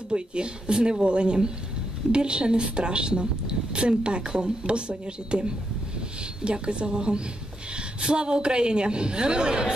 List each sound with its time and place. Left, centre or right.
0.1 s a woman's voice: right